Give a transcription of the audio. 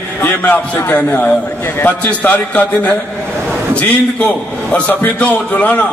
ये मैं आपसे कहने आया हूं। 25 तारीख का दिन है, जींद को और सफीदों जुलाना।